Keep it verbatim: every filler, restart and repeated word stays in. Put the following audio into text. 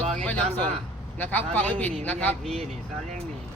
ไม่รวมส่งนะครับ ฟังไม่ผิดนะครับ นี่ซาเล้งนี่.